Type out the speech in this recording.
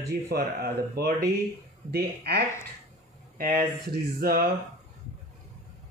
For the body. They act as reserve.